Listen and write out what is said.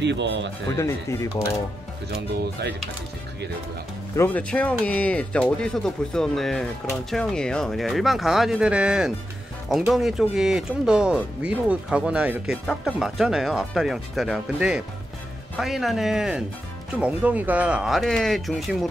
리버 같은 골든 리트리버 그 정도 사이즈까지 이제 크게 되고요. 여러분들 체형이 진짜 어디서도 볼 수 없는 그런 체형이에요. 그러니까 일반 강아지들은 엉덩이 쪽이 좀 더 위로 가거나 이렇게 딱딱 맞잖아요. 앞다리랑 뒷다리랑. 근데 하이나는 좀 엉덩이가 아래 중심으로.